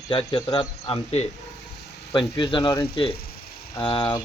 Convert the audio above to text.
त्या क्षेत्रात आमचे 25 जनावरांचे.